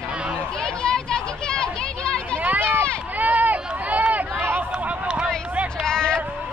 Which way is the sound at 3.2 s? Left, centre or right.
Right.